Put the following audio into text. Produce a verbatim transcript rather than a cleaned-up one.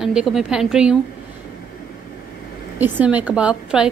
अंडे को मैं फेंट रही हूँ। इसमें मैं कबाब फ्राई।